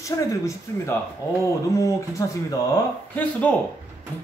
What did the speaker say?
추천해드리고 싶습니다. 너무 괜찮습니다. 케이스도.